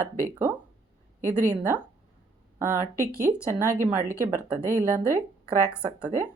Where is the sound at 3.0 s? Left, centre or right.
Right.